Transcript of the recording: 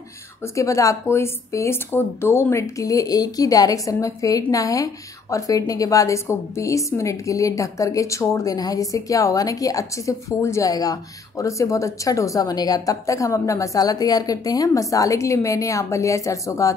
उसके बाद आपको इस पेस्ट को 2 मिनट के लिए एक ही डायरेक्शन में फेंटना है और फेंटने के बाद इसको 20 मिनट के लिए ढक करके छोड़ देना है, जिससे क्या होगा ना कि अच्छे से फूल जाएगा और उससे बहुत अच्छा डोसा बनेगा। तब तक हम अपना मसाला तैयार करते हैं। मसाले के लिए मैंने यहाँ पर लिया सरसों का।